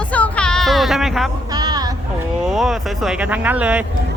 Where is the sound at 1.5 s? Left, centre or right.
Centre.